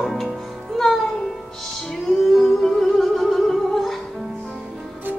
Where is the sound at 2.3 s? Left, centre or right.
Centre.